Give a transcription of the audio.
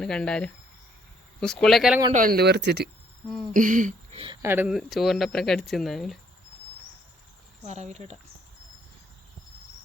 കണ്ടാലും സ്കൂളിലേക്കെല്ലാം കൊണ്ടുപോകലുണ്ട് പറിച്ചിട്ട്. അവിടെ നിന്ന് ചോറിന്റെ അപ്പുറം കടിച്ചു തിന്നാലും. വറവിലിടാം.